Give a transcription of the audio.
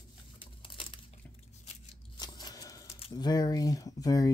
Very, very